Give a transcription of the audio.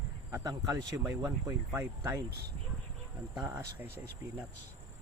At ang calcium ay 1.5 times ang taas kaysa spinach.